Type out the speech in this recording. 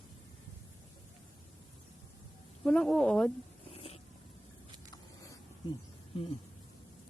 Walang uod? Mm.